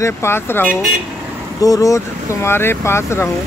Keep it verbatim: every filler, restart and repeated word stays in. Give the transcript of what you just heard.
पास रहो, दो रोज तुम्हारे पास रहूं।